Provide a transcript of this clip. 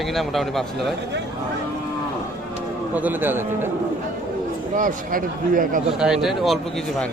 কিনা মোটামুটি ভাবছিল ভাই, কত হলে দেওয়া যাচ্ছে এটা? 60-এর 2-1 হাজার। 60-এর অল্প কিছু ভাঙ।